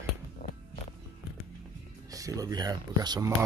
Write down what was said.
See what we have. We got some.